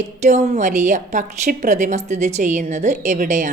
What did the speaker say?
ഏറ്റവും വലിയ പക്ഷി പ്രതിമ സ്ഥിതി ചെയ്യുന്നത് എവിടെയാണ്?